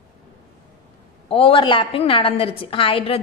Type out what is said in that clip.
Overlapping நடந்துருச்சு. Hydrogen.